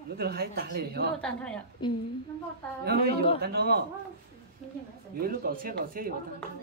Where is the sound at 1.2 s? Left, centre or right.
Centre.